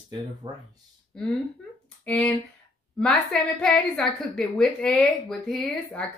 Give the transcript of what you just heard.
Instead of rice. And my salmon patties, I cooked it with egg. With his, I